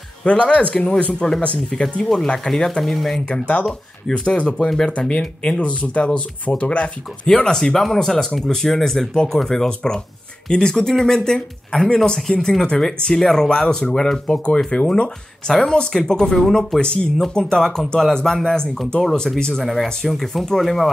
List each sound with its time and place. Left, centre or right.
0.2 s speech: left
1.7 s speech: centre
3.3 s speech: left
3.6 s speech: centre
7.3 s speech: centre
16.8 s speech: centre